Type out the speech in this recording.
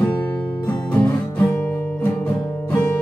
(no speech)